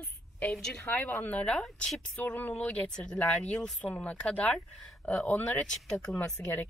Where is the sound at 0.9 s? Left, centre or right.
Left; by 3.7 s centre.